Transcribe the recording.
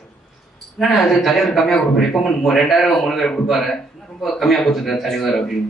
என்னடா அது தலைவர் கம்மியாக கொடுப்பாரு, எப்பவுமே 2000 3000 கொடுப்பாரு, ரொம்ப கம்மியாக கொடுத்துருக்காரு தலைவர் அப்படின்னு.